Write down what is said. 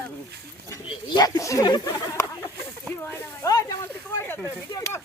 ওই যেমন তুই কই যাচ্ছে ভিডিও কর।